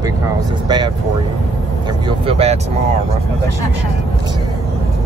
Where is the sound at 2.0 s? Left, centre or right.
Centre.